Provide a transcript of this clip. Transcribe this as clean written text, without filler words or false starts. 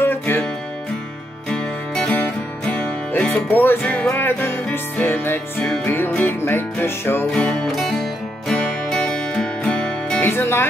Circuit. It's the boys who ride and risk their necks who really make the show. He's a